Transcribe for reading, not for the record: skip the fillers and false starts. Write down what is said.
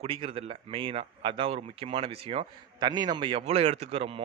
குடிக்கிறது இல்லை மெயினாக. அதுதான் ஒரு முக்கியமான விஷயம். தண்ணி நம்ம எவ்வளோ எடுத்துக்கிறோமோ.